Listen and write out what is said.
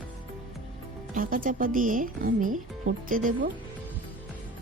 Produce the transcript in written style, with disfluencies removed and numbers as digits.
ঢাকা চাপা দিয়ে আমি ফুটতে দেব।